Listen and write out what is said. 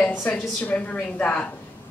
So just remembering that.